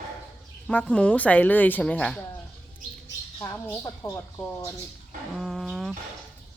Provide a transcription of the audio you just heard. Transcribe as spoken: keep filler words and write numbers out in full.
มักหมูใส่เลยใช่ไหมคะ จ้ะขาหมูก็ทอดก่อน อืม